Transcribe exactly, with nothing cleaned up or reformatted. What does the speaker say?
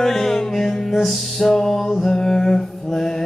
In the solar flare.